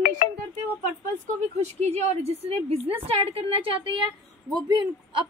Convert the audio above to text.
Donation करते हैं वो पर्पल्स को भी खुश कीजिए, और जिसने बिजनेस स्टार्ट करना चाहते हैं वो भी।